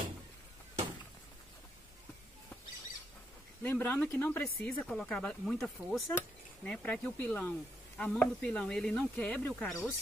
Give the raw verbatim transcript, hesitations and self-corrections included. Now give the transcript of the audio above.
Lembrando que não precisa colocar muita força, né, para que o pilão, a mão do pilão, ele não quebre o caroço.